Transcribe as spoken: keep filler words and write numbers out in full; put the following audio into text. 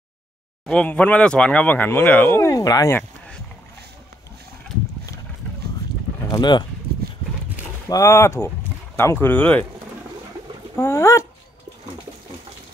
ผมเพิ่นมาจะสอนครับบางหันมึงเด้อโอ้หลายเนี่ย ครับเด้อ บ้าถูกตำคือเลย ปาด